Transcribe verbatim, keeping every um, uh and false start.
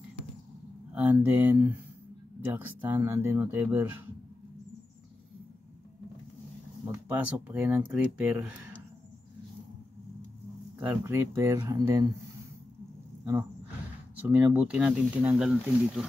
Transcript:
And then jack stand and then whatever. Magpasok pa kayo ng creeper, car creeper, and then ano. So minabuti natin, tinanggal natin dito.